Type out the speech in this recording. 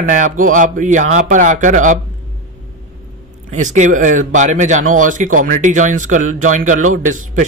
करना है आपको, आप यहाँ पर आकर आप इसके बारे में जानो और इसकी कम्युनिटी ज्वाइन कर लो।